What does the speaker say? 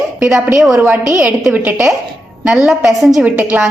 இதை அப்படியே ஒரு வாட்டி எடுத்து விட்டுட்டு நல்லா பிசைஞ்சு விட்டுக்கலாங்க.